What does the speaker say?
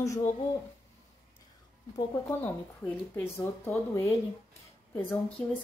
Um jogo um pouco econômico. Ele pesou todo ele, pesou 1,70